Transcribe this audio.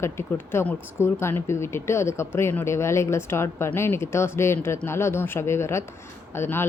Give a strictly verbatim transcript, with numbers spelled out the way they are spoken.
கட்டி கொடுத்து அவங்களுக்கு ஸ்கூலுக்கு அனுப்பி விட்டுட்டு அதுக்கப்புறம் என்னுடைய வேலைகளை ஸ்டார்ட் பண்ணேன். இன்றைக்கி தேர்ஸ்டேன்றதுனால, அதுவும் ஷபே பராத், அதனால்.